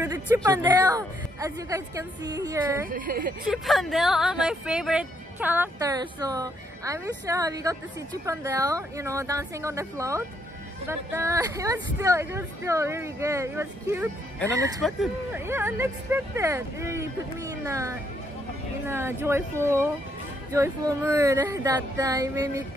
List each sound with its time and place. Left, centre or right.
0.0 s speech: centre
2.9 s a woman's voice: right
3.4 s speech: centre